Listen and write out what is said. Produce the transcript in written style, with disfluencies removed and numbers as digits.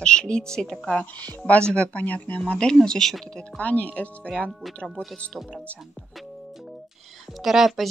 Шлицей, такая базовая понятная модель, но за счет этой ткани этот вариант будет работать 100%. Вторая